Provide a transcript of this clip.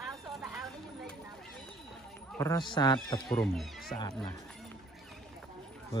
ប្រាសាទតាព្រហ្មស្អាតណាស់។